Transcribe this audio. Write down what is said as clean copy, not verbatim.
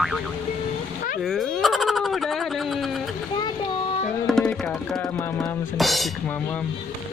Dadah. Dadah. Kakak, mamam, sini kasih ke mamam.